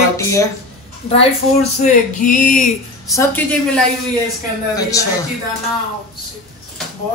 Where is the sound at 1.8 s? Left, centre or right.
Left.